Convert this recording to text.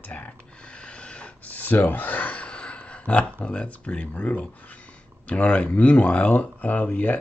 Attack. So that's pretty brutal. All right. Meanwhile, the